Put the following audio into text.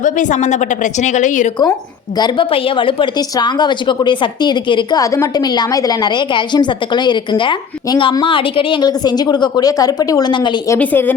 கர்ப்பப்பை சம்மந்தப்பட்ட பிரச்சனைகளும் இருக்கும். கர்ப்பப்பையை வலுப்படுத்தி ஸ்ட்ராங்காக வச்சுக்கக்கூடிய சக்தி இதுக்கு இருக்குது. அது மட்டும் இல்லாமல் இதில் நிறைய கால்சியம் சத்துக்களும் இருக்குங்க. எங்கள் அம்மா அடிக்கடி எங்களுக்கு செஞ்சு கொடுக்கக்கூடிய கருப்பட்டி உளுந்தங்களி எப்படி செய்யுதுன்னு.